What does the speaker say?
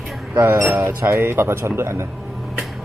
ก็ใช้บัตรประชาชนด้วยอันหนึ่ง